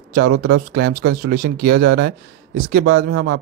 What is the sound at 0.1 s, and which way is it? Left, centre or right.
Speech, right.